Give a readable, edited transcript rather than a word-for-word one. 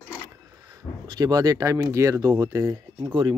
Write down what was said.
उसके बाद ये टाइमिंग गियर दो होते हैं, इनको।